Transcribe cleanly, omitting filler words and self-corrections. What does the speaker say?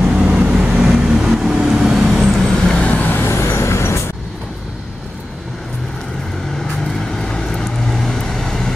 (no speech)